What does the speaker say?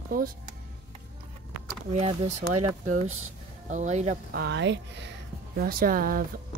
We have this light up ghost, a light up eye. We also have